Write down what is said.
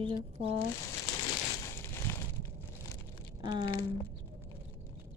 Beautiful.